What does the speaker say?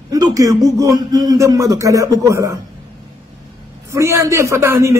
Ndị ụka egbugo ndị mmadụ karịa Boko Haram. Fụrụ ihe ndị fada niile.